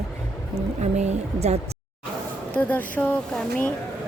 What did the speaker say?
আমি যাচ্ছি। তো দর্শক, আমি